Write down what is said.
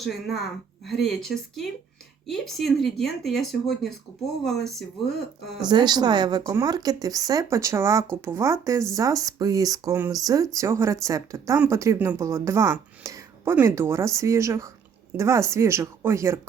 На греческий. І всі інгредієнти я сьогодні скуповувалась в Зайшла я в екомаркет і все почала купувати за списком з цього рецепту. Там потрібно було 2 помідора свіжих, 2 свіжих огірка.